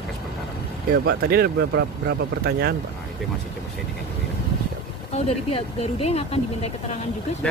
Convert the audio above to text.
Berkas perkara. Ya Pak, tadi ada beberapa pertanyaan, Pak. Nah, itu masih coba saya ini dulu ya. Kalau dari pihak Garuda yang akan dimintai keterangan juga?